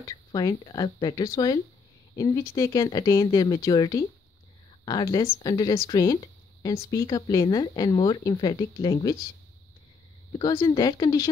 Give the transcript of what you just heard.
Find a better soil in which they can attain their maturity, are less under restraint, and speak a plainer and more emphatic language, because in that condition.